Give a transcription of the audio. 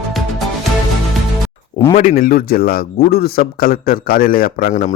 ఉమ్మడి నెల్లూరు జిల్లా Gudur sub collector కార్యాలయ ప్రాంగణంలో.